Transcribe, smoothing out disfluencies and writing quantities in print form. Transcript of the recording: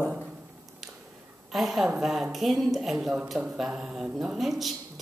I have gained a lot of knowledge.